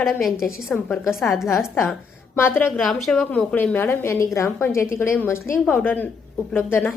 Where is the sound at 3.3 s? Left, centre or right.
Left.